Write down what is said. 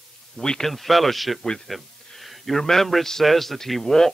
We can fellowship with him. You remember it says that he walked